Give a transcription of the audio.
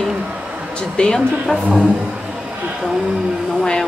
De dentro para fora. Então, não é